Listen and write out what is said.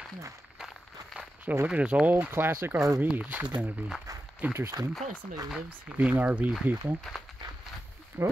No. So look at this old classic RV. This is going to be interesting. Probably somebody lives here. Being RV people.